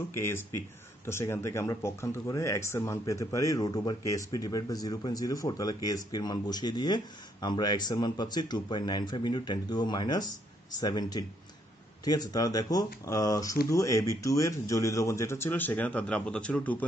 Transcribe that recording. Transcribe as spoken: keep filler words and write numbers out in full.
K S P. তো সেখান থেকে আমরা পক্ষান্তর করে এক্স এর মান পেতে পারি root over K S P divide by zero point zero four। তাহলে কেএসপি এর মান বসিয়ে দিয়ে আমরা এক্স এর মান পাচ্ছি two point nine five into ten to minus seventeen। ঠিক আছে? তাহলে দেখো, শুধু A B two এর জলীয় দ্রবণ যেটা ছিল, সেখানে তাদের দ্রাব্যতা ছিল টু।